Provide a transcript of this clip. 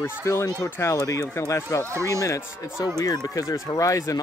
We're still in totality. It's going to last about 3 minutes. It's so weird because there's horizon